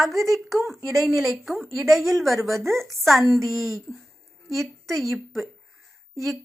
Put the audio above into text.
அகதிக்கும் இடைநிலைக்கும் இடையில் வருவது சந்தி. இத்து இப்பு.